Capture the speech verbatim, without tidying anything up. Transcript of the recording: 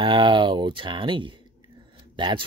Ohtani. That's